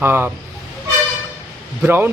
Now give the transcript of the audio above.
Brown.